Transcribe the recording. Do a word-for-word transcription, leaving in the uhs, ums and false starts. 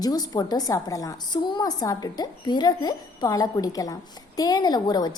Juice போட்டு சாப்பிடலாம். சும்மா சாப்பிட்டுட்டு பிறகு பாலை குடிக்கலாம். தேனில் ஊற வச்சு.